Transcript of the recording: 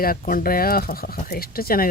ಹಾಕ್ಕೊಂಡ್ರೆ ಎಷ್ಟು ಚೆನ್ನಾಗಿ.